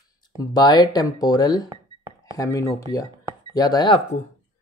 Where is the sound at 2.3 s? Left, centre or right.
Centre.